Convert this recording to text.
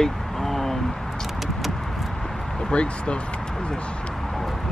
The brake stuff. What is that shit called?